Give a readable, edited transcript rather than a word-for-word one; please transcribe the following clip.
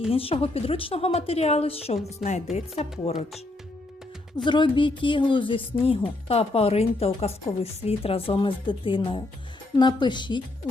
Іншого підручного матеріалу, що знайдеться поруч. Зробіть іглу зі снігу та пориньте у казковий світ разом із дитиною. Напишіть.